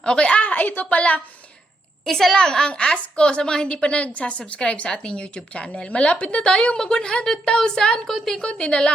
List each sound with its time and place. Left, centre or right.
0.0 s a woman's voice: centre
2.0 s a woman's voice: centre
8.0 s a woman's voice: centre
8.4 s a woman's voice: centre